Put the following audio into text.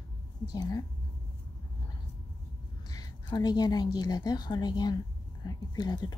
Yana xohlagan ranginglarda, xohlagan ipinglarda.